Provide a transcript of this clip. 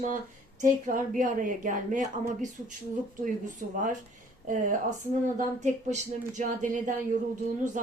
Tekrar bir araya gelme ama bir suçluluk duygusu var. Asılan adam tek başına mücadeleden yorulduğunu